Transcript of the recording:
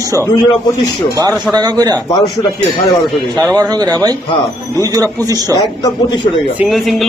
দুই জোড়া 2500। 1200 টাকা কইরা? 1200 টাকা কি, 1250 টাকা। 1250 করে ভাই? হ্যাঁ। দুই জোড়া 2500। একদম 2500 টাকা। Single single.